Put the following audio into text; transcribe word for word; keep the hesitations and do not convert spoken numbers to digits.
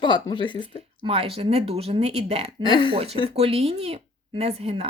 Шпагат може сісти. Майже, не дуже, не іде, не хоче. В коліні не згинає.